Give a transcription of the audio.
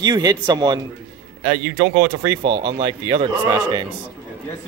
You hit someone, you don't go into free fall, unlike the other Smash games.